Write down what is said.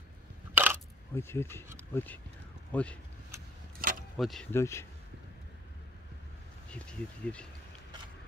Odi, odi, odi, odi. Odi, dođi. Idi, idi, idi.